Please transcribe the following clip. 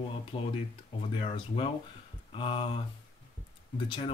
Upload it over there as well. The channel.